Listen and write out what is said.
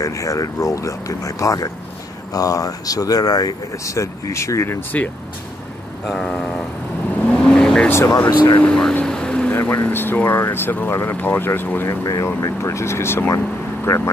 Had had it rolled up in my pocket. So then I said, "You sure you didn't see it?" And he made some other snide remark. And I went in the store at 7-Eleven, apologized for holding the mail and make purchase because someone grabbed my